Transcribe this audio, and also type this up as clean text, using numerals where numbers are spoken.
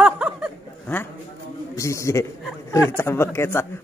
Hah? Piye? Rica bekecot.